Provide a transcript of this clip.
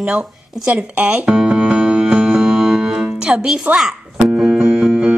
Note instead of A to B flat.